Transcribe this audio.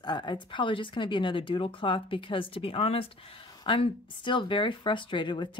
It's probably just going to be another doodle cloth because, to be honest, I'm still very frustrated with